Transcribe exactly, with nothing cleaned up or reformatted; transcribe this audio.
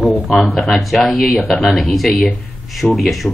को काम करना चाहिए या करना नहीं चाहिए, शुड या शुड।